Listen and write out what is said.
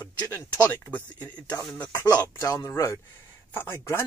gin and tonic down in the club down the road. In fact, my